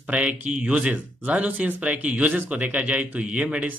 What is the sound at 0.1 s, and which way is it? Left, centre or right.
Speech, right.